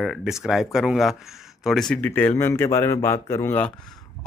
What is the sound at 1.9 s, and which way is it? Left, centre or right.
Speech, left.